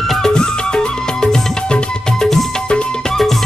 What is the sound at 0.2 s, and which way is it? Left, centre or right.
Music, centre.